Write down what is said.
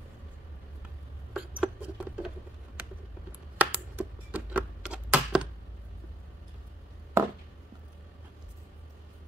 (no speech)